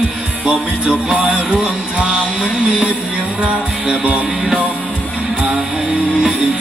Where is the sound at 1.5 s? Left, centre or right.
Centre.